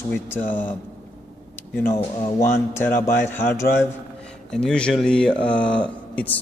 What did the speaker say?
With 1 terabyte hard drive, and usually it's